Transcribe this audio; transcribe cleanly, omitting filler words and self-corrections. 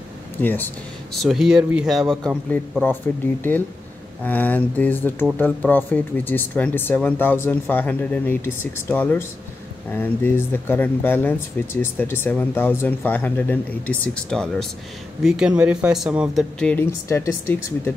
Yes, so here we have a complete profit detail, and this is the total profit, which is $27,586, and this is the current balance, which is $37,586. We can verify some of the trading statistics with the